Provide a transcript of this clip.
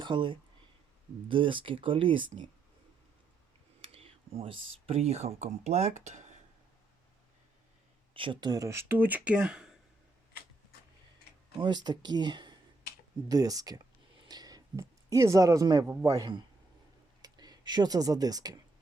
Приїхали диски колісні. Ось приїхав комплект. 4 штучки. Ось такі диски. І зараз ми побачимо, що це за диски.